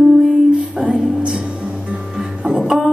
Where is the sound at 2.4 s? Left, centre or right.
Centre.